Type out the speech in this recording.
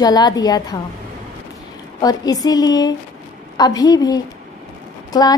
जला दिया था और इसीलिए अभी भी क्लान।